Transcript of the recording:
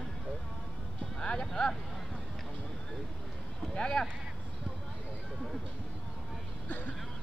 À, dắt nữa. Dạ kìa.